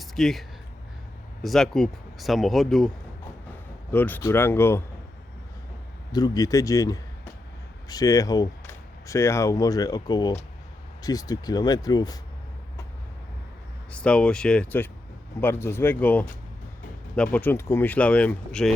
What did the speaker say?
Wszystkich zakup samochodu Dodge Durango, drugi tydzień. Przejechał może około 300 km. Stało się coś bardzo złego. Na początku myślałem, że